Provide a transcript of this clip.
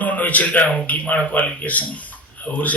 ஒன்று வச்சுருக்காங்க முக்கியமான குவாலிஃபிகேஷன். ஒரு.